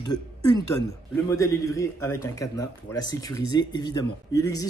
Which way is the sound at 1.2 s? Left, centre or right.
Centre.